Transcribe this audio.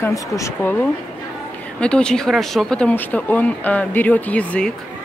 Американскую школу. Но это очень хорошо, потому что он берет язык.